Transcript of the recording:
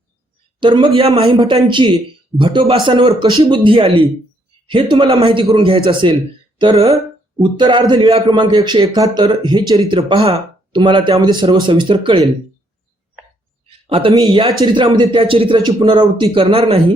तर मग या माहीभटांची भटोबासांवर कशी बुद्धी आली हे तुम्हाला माहिती करून घ्यायचं असेल तर उत्तरार्ध लीळा क्रमांक 171 हे चरित्र पहा, तुम्हाला त्यामध्ये सर्व सविस्तर कळेल. आता मी या चरित्रामध्ये त्या चरित्राची पुनरावृत्ती करणार नाही.